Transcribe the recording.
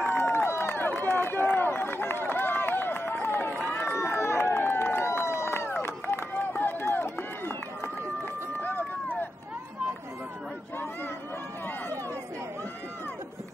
Go, go!